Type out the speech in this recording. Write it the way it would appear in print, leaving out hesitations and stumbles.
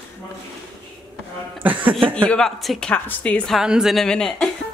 You're about to catch these hands in a minute.